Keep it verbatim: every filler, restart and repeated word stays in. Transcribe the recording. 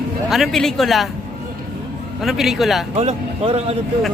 Anong pelikula? Anong pelikula? Hala, parang ano to.